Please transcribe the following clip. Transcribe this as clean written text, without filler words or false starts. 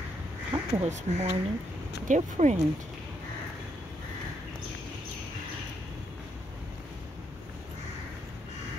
I was mourning their friend.